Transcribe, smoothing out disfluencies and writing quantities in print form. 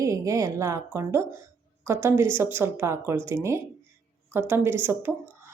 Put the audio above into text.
ಹೀಗೆ ಎಲ್ಲ ಹಾಕ್ಕೊಂಡು ಕೊತ್ತಂಬರಿ ಸೊಪ್ಪು ಸ್ವಲ್ಪ ಹಾಕ್ಕೊಳ್ತೀನಿ. ಕೊತ್ತಂಬರಿ ಸೊಪ್ಪು.